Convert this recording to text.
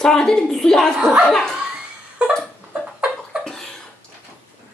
Sana dedim ki suyu az koy salak.